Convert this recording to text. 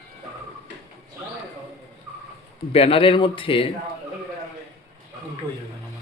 ব্যানারের মধ্যে।